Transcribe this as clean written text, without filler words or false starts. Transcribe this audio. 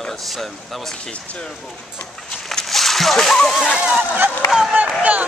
That was the key. Terrible.